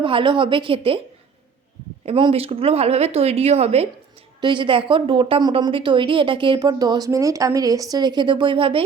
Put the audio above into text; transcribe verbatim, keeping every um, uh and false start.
ভালো হবে খেতে এবং বিস্কুটগুলো ভালোভাবে তৈরিও হবে। তো এই যে দেখো, ডোটা মোটামুটি তৈরি। এটাকে এরপর দশ মিনিট আমি রেস্টে রেখে দেবো এইভাবেই।